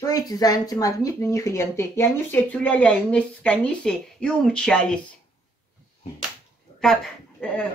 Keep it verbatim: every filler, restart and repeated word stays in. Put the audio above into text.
То эти за антимагнитные у них ленты. И они все тюля-ля вместе с комиссией и умчались. Как э,